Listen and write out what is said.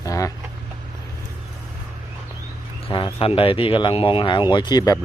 นะ ท่านใดที่กำลังมองหาหัวคีบแบบ